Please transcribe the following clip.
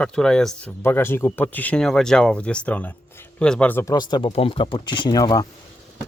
Która jest w bagażniku podciśnieniowa, działa w dwie strony. Tu jest bardzo proste, bo pompka podciśnieniowa.